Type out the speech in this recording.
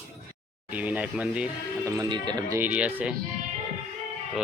વિનાયક મંદિર, તો મંદિર તરફ જઈ રહ્યા છે. તો.